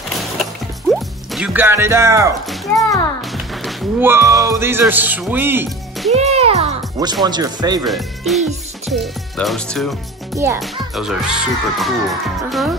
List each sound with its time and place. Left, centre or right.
0.8 s speech: centre
6.1 s music: centre
7.2 s speech: centre